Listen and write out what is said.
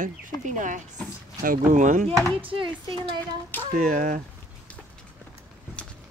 Should be nice. Have a good one. Yeah, you too. See you later. Bye. See ya.